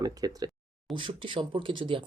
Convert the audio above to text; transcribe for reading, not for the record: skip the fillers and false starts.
অনেক ক্ষেত্রে। ওষুধটি সম্পর্কে যদি